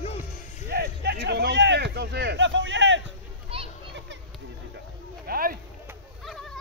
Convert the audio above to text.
Jedź, jedź, Rafał, Iwo, no jedź! jest, dobrze jest. Rafał, jedź! Daj!